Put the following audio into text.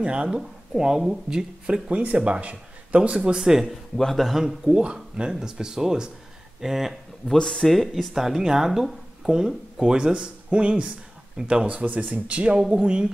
Alinhado com algo de frequência baixa. Então, se você guarda rancor, né, das pessoas, você está alinhado com coisas ruins. Então, se você sentir algo ruim,